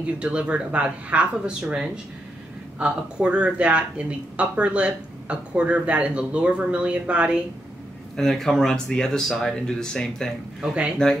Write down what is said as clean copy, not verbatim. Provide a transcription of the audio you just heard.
You've delivered about half of a syringe, a quarter of that in the upper lip, a quarter of that in the lower vermilion body. And then come around to the other side and do the same thing. Okay. Now,